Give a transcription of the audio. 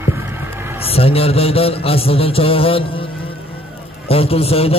Sangardaydan Asliddin Chavag'on, Oltinsoydan.